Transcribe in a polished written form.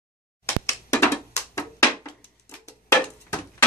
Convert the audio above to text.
(no speech)